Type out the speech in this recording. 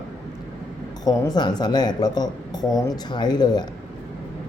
คล้องสารสาแหลกแล้วก็คล้องใช้เลยอะ